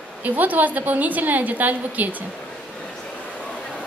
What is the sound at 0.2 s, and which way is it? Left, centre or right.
A woman's voice, right.